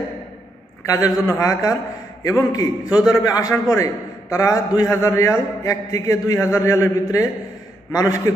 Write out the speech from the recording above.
কাজের জন্য হাহাকার। এবং কি সৌদি আরবে আসার পরে তারা 2000 রিয়াল, 1 থেকে 2000 রিয়ালের ভিতরে মানুষকে।